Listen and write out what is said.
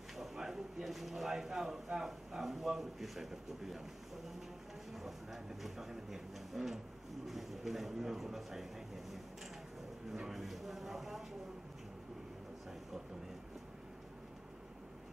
ดอกไม้ธูปเทียนพวงมาลัยเก้าเก้าเก้าพวง ที่ใส่ตะกรุดหรือยัง ได้แต่คุณต้องให้มันเห็นนะ เออ คุณเราใส่ให้เห็นเนี่ย เราใส่กดตรงนี้